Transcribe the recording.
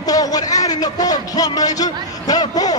With adding the fourth drum major. Therefore,